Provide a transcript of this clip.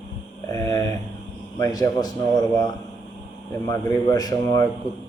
মাইনষে প্রশ্ন করবা যে মাগরিবর সময়।